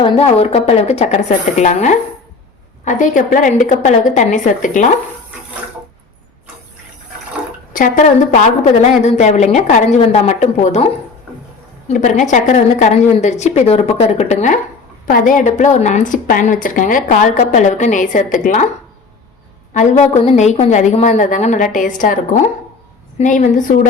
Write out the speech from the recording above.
வந்து 1 கப் அளவுக்கு சர்க்கரை சேர்த்துக்கலாங்க. அதே கப்பில் 2 கப் அளவுக்கு தண்ணி சேர்த்துக்கலாம். சர்க்கரை வந்து பாகுப்பதெல்லாம் எதுவும் தேவையில்லைங்க, கரைஞ்சி வந்தால் மட்டும் போதும். இங்கே பாருங்கள், சர்க்கரை வந்து கரைஞ்சி வந்துருச்சு. இப்போ இது ஒரு பக்கம் இருக்கட்டுங்க. இப்போ அதே அடுப்பில் ஒரு நான்ஸ்டிக் பேன் வச்சுருக்காங்க. 1/4 கப் அளவுக்கு நெய் சேர்த்துக்கலாம். அல்வாவுக்கு வந்து நெய் கொஞ்சம் அதிகமாக இருந்தால் தாங்க நல்லா டேஸ்ட்டாக இருக்கும். நெய் வந்து சூடாக.